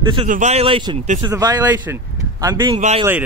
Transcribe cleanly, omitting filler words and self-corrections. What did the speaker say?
This is a violation. This is a violation. I'm being violated.